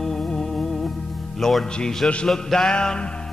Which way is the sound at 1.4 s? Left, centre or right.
Centre.